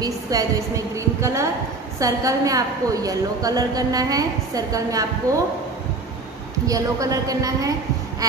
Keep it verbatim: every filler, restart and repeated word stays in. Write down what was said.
Square, तो इसमें green colour, circle में आपको येलो कलर करना है, सर्कल में आपको येलो कलर करना है।